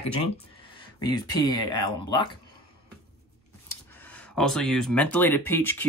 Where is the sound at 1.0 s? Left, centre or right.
Centre.